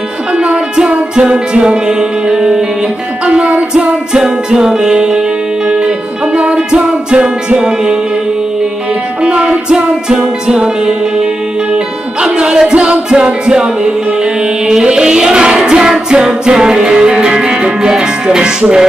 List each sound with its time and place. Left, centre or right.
0.3 s music: right
3.3 s music: centre
9.2 s music: centre